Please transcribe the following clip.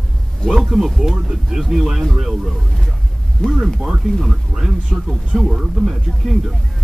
Welcome aboard the Disneyland Railroad. We're embarking on a grand circle tour of the Magic Kingdom.